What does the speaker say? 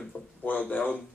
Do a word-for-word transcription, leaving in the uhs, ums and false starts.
Boiled down.